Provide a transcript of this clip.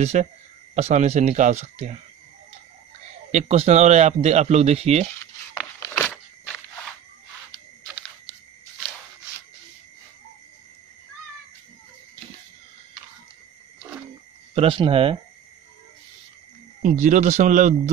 से आसानी से निकाल सकते हैं। एक क्वेश्चन और है, आप लोग देखिए। प्रश्न है 0.2।